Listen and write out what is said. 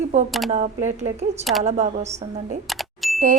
పోకుండా ప్లేట్లోకి చాలా బాగా వస్తుందండి.